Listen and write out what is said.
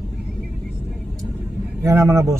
Yan na mga boss.